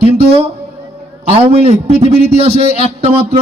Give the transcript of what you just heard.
কিন্তু আওয়ামী লীগ পৃথিবীর ইতিহাসে একটা মাত্র।